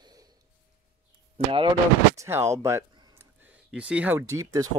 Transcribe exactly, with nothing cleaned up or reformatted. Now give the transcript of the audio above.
Now, I don't know if you can tell, but you see how deep this hole